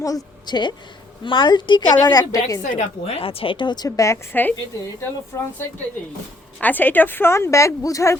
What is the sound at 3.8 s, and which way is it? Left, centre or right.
Speech, left.